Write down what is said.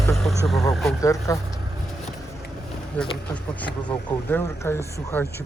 Ktoś potrzebował kołderka. Jakby ktoś potrzebował kołderka, jest, słuchajcie,